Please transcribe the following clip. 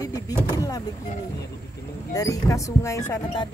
Dibikinlah begini. Dari sungai sana tadi.